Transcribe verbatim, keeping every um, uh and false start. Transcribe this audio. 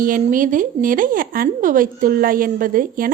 என் மீது நிறைய அன்பு வைத்துள்ளாய் என்பது.